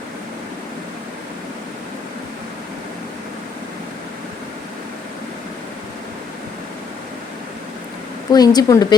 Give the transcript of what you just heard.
இப்போது இஞ்சி பூண்டு.